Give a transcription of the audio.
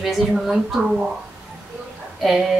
Vezes muito.